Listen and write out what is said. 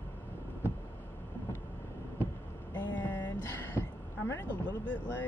And I'm running a little bit late.